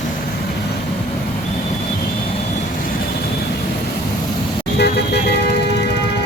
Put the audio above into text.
(no speech)